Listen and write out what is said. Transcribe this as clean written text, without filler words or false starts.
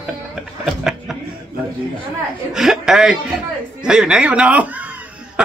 Hey, is that your name? No.